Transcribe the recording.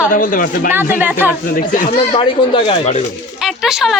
কথা বলতে পারছে, দাঁতে ব্যথা। আপনার বাড়ি কোন জায়গায়? একটা শালা।